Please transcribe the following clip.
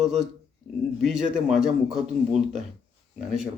बीज आहे ते माझ्या मुखातून बोलत आहे. ज्ञानेश्वर.